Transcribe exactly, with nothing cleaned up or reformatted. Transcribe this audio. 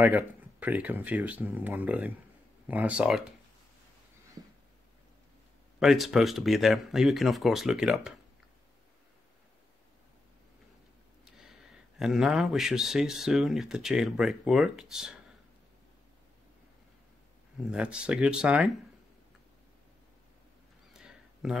I got pretty confused and wondering when I saw it. But it's supposed to be there. You can of course look it up. And now we should see soon if the jailbreak worked. And that's a good sign. Now